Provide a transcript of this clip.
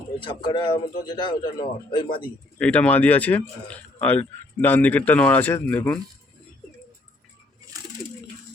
ওই ছাপকাটার মতো যেটা, ওটা নর, ওই মাদি। এইটা মাদি আছে, আর ডান দিকেরটা নর আছে, দেখুন।